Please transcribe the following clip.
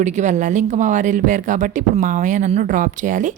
గుడికి వెళ్ళాలి. ఇంకా మా వారు వెళ్ళిపోయారు కాబట్టి ఇప్పుడు మామయ్య నన్ను డ్రాప్ చేయాలి.